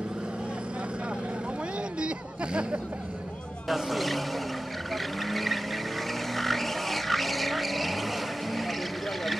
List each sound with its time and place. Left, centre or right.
2.0 s a sound: right
3.6 s speech: centre
4.9 s vehicle: centre